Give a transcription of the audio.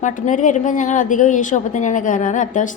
മട്ടന്നൂർ വരുമ്പോൾ ഞങ്ങൾ അധികം ഈ ഷോപ്പിൽ തന്നെയാണ് കയറാറ്. അത്യാവശ്യം.